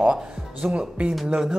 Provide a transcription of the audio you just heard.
Dung lượng pin lớn hơn.